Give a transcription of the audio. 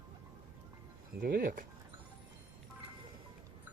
Диви як.